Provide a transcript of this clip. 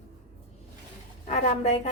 আর আমরা এখানে।